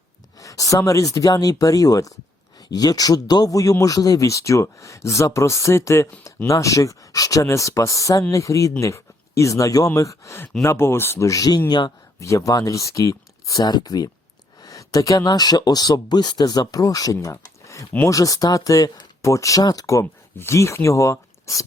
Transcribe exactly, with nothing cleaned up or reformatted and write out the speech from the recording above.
Саме різдвяний період є чудовою можливістю запросити наших ще неспасенних рідних і знайомих на богослужіння в Євангельській церкві. Таке наше особисте запрошення може стати початком їхнього.